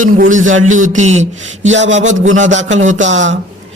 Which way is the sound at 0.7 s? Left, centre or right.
Right.